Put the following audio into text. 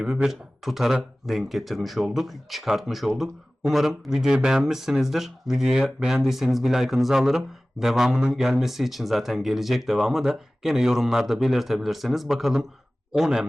Gibi bir tutara denk getirmiş olduk, çıkartmış olduk. Umarım videoyu beğenmişsinizdir. Videoyu beğendiyseniz bir like'ınızı alırım. Devamının gelmesi için zaten gelecek devamı da gene yorumlarda belirtebilirsiniz. Bakalım 10M.